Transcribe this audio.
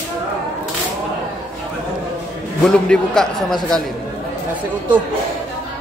Belum dibuka sama sekali. Masih utuh.